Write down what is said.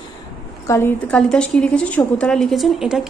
কালিদাস কি লিখেছেন? শকুন্তলা লিখেছেন। এটা।